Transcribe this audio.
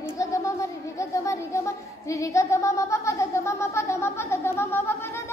రి గ గ మ మ రి రి గ గ మ రి గ మ రి రి గ గ మ మ ప ప గ గ మ మ ప గ మ ప గ గ మ మ ప ప ద.